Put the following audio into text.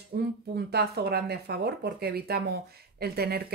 Un puntazo grande a favor porque evitamos el tener que